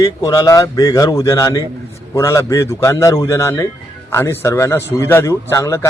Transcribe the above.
कोणाला बेघर होऊ देणार नाही, कोणाला बेदुकानदार होऊ देणार नाही आणि सर्वांना सुविधा देऊ. चांगलं काम.